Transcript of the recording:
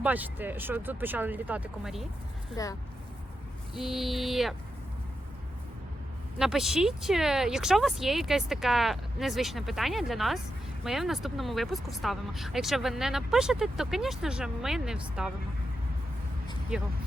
Бачите, що тут почали літати комарі. Да. І напишіть, якщо у вас є якесь таке незвичне питання для нас, ми в наступному випуску вставимо. А якщо ви не напишете, то, звісно ж, ми не вставимо його.